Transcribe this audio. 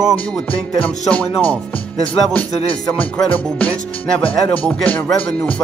You would think that I'm showing off. There's levels to this, I'm incredible, bitch. Never edible, getting revenue for.